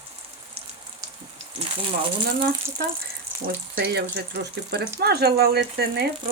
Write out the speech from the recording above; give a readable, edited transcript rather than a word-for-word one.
Бумагу наношу, так. Ось це я вже трошки пересмажила, але це не.